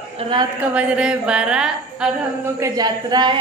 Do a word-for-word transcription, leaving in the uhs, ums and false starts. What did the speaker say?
रात का बज रहे बारह और हम लोग का यात्रा है।